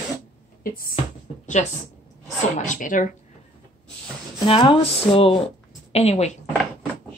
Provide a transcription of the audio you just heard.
It's just so much better now. So anyway.